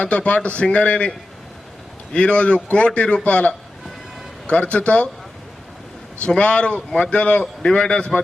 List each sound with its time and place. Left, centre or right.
0.0 s a man's voice: left
2.1 s a man's voice: left
6.2 s speech: left